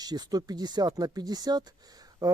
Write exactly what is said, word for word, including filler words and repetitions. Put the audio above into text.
сто п'ятдесят на п'ятдесят.